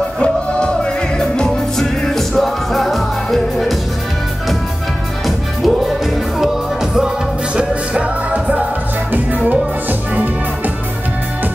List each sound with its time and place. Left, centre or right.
0.2 s music: centre
5.2 s music: centre; by 10.7 s right